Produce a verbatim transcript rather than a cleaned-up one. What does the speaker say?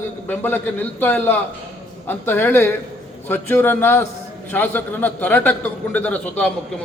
ಬೆಂಬಲಕ್ಕೆ ನಿಲ್ತಾ ಇಲ್ಲ ಅಂತ ಹೇಳಿ ಸಚಿವರನ್ನ, ಶಾಸಕರನ್ನ ತರಾಟೆಗೆ ತೆಗೆದುಕೊಂಡಿದ್ದಾರೆ ಸ್ವತಃ ಮುಖ್ಯಮಂತ್ರಿ.